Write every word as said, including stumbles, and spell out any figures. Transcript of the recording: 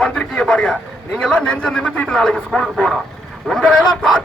வந்திருக்கீங்க பாருங்க. நீங்க எல்லாம் நெஞ்ச நிமித்திட்டு நாளைக்கு ஸ்கூலுக்கு போகணும். உங்களை எல்லாம் பார்த்து.